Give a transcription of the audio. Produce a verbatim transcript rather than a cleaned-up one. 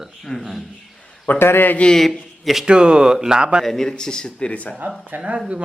ಒಟ್ಟಾರೆಯಾಗಿ ಎಷ್ಟು ಲಾಭ ನಿರೀಕ್ಷಿಸುತ್ತೀರಿ ಸರ್? ಚೆನ್ನಾಗಿ.